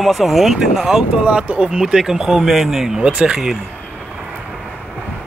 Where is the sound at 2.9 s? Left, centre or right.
Right.